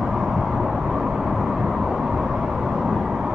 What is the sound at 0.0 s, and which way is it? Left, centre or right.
Vehicle, centre.